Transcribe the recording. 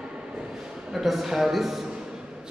Let us have this.